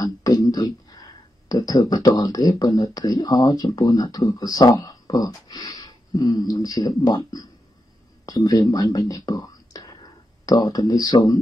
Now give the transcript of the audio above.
ពេញដូចទៅធ្វើផ្ទាល់ទេ ប៉ុន្តែត្រេកអរចំពោះអ្នកធ្វើកុសលបង នឹងជាបទចម្រៀងបាញ់មិញនេះបង។ តទៅនេះសូម។